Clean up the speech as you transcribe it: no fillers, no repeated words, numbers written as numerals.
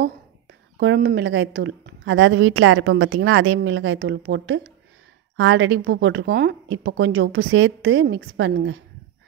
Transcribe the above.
குழம்பு மிளகாய்த்தூள், அதாவது வீட்டில் அரைப்போம் பார்த்திங்களா, அதே மிளகாய்த்தூள் போட்டு ஆல்ரெடி உப்பு போட்டிருக்கோம். இப்போ கொஞ்சம் உப்பு சேர்த்து மிக்ஸ் பண்ணுங்கள்.